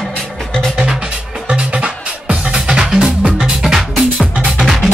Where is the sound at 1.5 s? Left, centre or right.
Right.